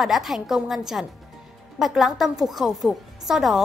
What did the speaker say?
Đã thành công ngăn chặn. Bạch Lãng tâm phục khẩu phục, sau đó.